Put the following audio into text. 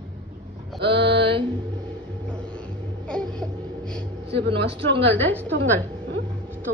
ओइ जेबो नङा, स्ट्रं गार्ल दे, स्ट्रं गार्ल।